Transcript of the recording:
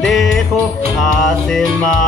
Dejo, hacen.